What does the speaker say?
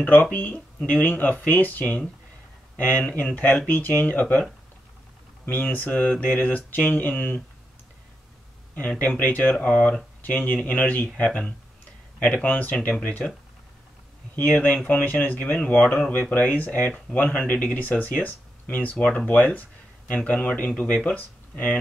Entropy during a phase change and enthalpy change occur, means there is a change in temperature or change in energy happen at a constant temperature. Here the information is given: water vaporize at 100 degrees Celsius, means water boils and convert into vapors, and